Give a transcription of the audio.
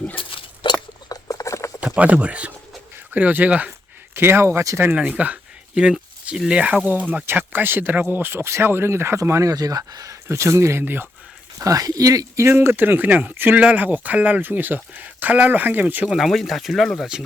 다 빠져버렸습니다. 그리고 제가 개하고 같이 다니려니까 이런 찔레하고 막 잡가시들하고 쏙새하고 이런 게들 하도 많아서 제가 정리를 했는데요. 이런 것들은 그냥 줄날하고 칼날 중에서 칼날로 한 개만 치고 나머지는 다 줄날로 다 친.